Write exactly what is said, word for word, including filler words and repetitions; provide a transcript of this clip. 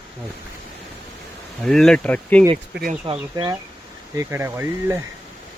ನೋಡಿ. ಒಳ್ಳೆ trekking experience ಆಗುತ್ತೆ. ಈ ಕಡೆ ಒಳ್ಳೆ.